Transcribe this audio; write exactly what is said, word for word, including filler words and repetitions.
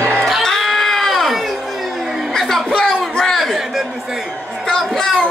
Ah! Man, stop playing with Rabbit. Nothing to say. Stop playing with